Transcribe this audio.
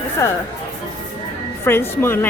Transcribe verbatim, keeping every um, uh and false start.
It's a French meringue.